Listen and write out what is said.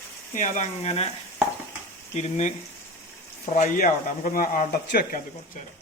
ഇനി അതങ്ങനെ ഇരുന്ന് ഫ്രൈ ആവട്ടെ. നമുക്കൊന്ന് അടച്ചു വെക്കാം അത് കുറച്ച് നേരം.